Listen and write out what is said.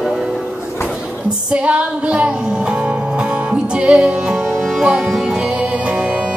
And say I'm glad we did what we did.